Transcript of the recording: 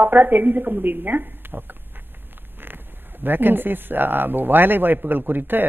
ப்ராப்பராக தெரிஞ்சுக்க முடியுங்க. ஓகே, வேக்கன்சிஸ், வேலை வாய்ப்புகள் குறித்த.